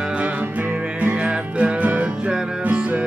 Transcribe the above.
Meeting at the Genesis.